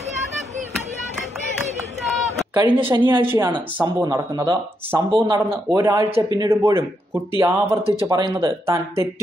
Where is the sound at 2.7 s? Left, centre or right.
Centre.